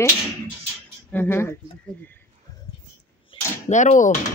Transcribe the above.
Ага. Здорово.